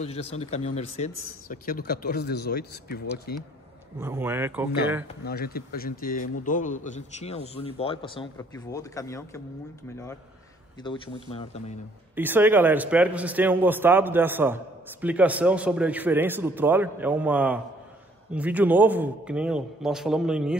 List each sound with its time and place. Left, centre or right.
0.0 s a man's voice: centre
4.0 s speech: centre
5.2 s a man's voice: left
12.2 s a man's voice: centre